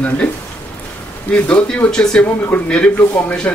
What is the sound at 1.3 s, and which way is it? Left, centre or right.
Speech, centre.